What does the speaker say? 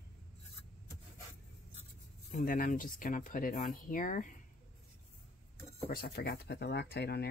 And then I'm just gonna put it on here. Of course, I forgot to put the Loctite on there.